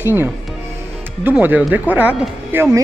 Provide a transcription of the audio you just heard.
Do modelo decorado e é o